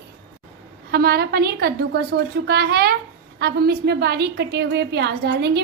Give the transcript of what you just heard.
हमारा पनीर कद्दूकस हो चुका है। अब हम इसमें बारीक कटे हुए प्याज डालेंगे।